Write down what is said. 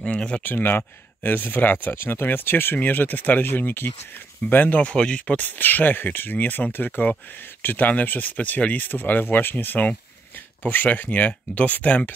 zaczyna zwracać. Natomiast cieszy mnie, że te stare zielniki będą wchodzić pod strzechy, czyli nie są tylko czytane przez specjalistów, ale właśnie są powszechnie dostępne.